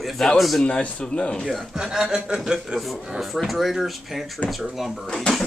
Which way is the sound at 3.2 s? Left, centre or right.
Centre.